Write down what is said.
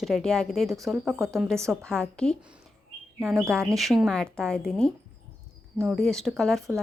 Ready ಆಗಿದೆ. ಇದಕ್ಕೆ ಸ್ವಲ್ಪ ಕೊತ್ತಂಬರಿ ಸೊಪ್ಪು ಹಾಕಿ ನಾನು ಗಾರ್ನಿಷಿಂಗ್ ಮಾಡ್ತಾ ಇದ್ದೀನಿ. ನೋಡಿ, ಎಷ್ಟು ಕಲರ್ಫುಲ್.